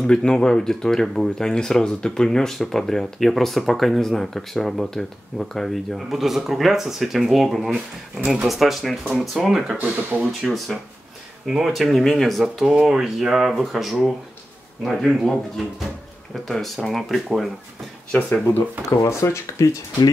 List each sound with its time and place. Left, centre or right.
0.0 s speech: centre
9.8 s speech: right
10.4 s speech: centre
12.8 s speech: centre
18.9 s speech: left